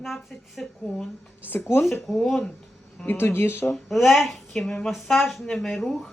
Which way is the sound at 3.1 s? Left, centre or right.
Left.